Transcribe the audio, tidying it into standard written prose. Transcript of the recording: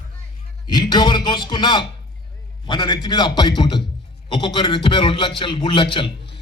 ఇంకెవరు దోసుకున్నా మన నెత్తి మీద అప్పు అవుతుంటది. ఒక్కొక్కరి నెత్తి మీద 2 లక్షలు 3 లక్షలు.